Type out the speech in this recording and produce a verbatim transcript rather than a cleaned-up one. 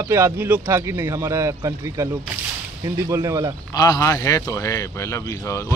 पे आदमी लोग था कि नहीं, हमारा कंट्री का लोग हिंदी बोलने वाला? हाँ हाँ है तो है, पहला भी है।